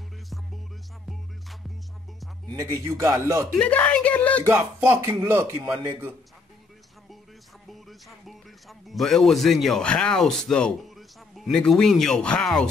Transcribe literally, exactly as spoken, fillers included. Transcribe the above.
Nigga, you got lucky. Nigga, I ain't get lucky. You got fucking lucky, my nigga. But it was in your house, though. Nigga, we in your house.